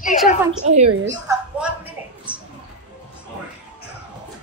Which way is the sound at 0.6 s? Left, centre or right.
Centre.